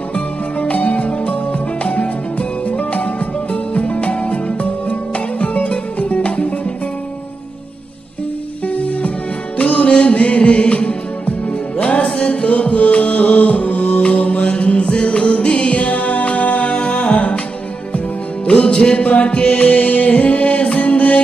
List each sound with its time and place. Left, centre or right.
0.1 s music: left
8.6 s music: left
19.7 s music: left